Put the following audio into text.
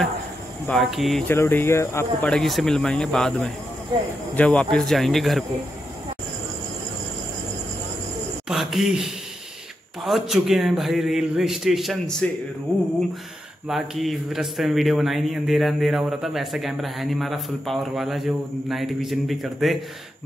बाकी चलो ठीक है, आपको पाठक जी से मिल पाएंगे बाद में जब वापस जाएंगे घर को। बाकी पहुंच चुके हैं भाई रेलवे स्टेशन से रूम। बाकी रास्ते में वीडियो बनाई नहीं, अंधेरा अंधेरा हो रहा था, वैसा कैमरा है नहीं हमारा फुल पावर वाला जो नाइट विजन भी कर दे।